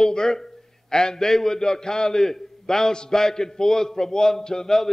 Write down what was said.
Over, and they would kind of bounce back and forth from one to another.